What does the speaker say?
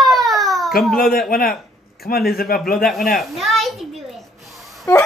Come blow that one out. Come on, Isabel, blow that one out. No, I can do it.